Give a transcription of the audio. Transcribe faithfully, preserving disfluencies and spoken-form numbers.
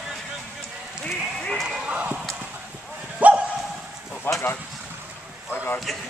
Oh, flag guard. Flag guard.